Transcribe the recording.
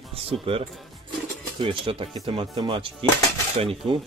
Super. Tu jeszcze takie temaciki w czajniku.